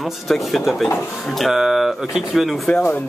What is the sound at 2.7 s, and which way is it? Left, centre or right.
Speech, left.